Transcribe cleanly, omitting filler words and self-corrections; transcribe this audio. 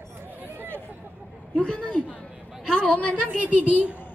有看到你。好，我们让给弟弟。